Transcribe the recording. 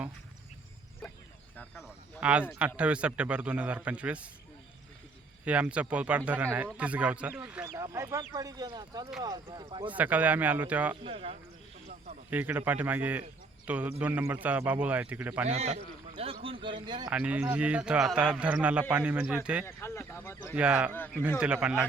आज 28 सप्टेंबर 2025. हे आमचं पोळपाट धरण आहे तिसगावचं. सकाळी आम्ही आलो तेव्हा इकडे पाठीमागे तो 2 नंबरचा बाबूळ आहे, तिकडे पाणी होता. आणि ही इथं आता धरणाला पाणी म्हणजे इथे या भिंतीला पाणी लागलं.